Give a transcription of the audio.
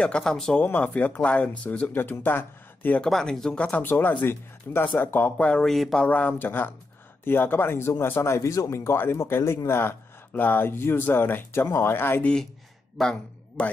Các tham số mà phía client sử dụng cho chúng ta. Thì các bạn hình dung các tham số là gì? Chúng ta sẽ có query param chẳng hạn. Thì các bạn hình dung là sau này ví dụ mình gọi đến một cái link là user này chấm hỏi ID bằng.